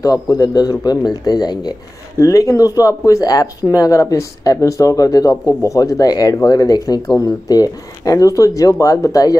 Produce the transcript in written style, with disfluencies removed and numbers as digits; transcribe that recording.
तो आपको 10-10 रुपये मिलते जाएंगे। लेकिन दोस्तों आपको इस ऐप्स में अगर आप इस ऐप इंस्टॉल करते हैं तो आपको बहुत ज़्यादा ऐड वगैरह देखने को मिलते हैं। एंड दोस्तों जो बात बताई।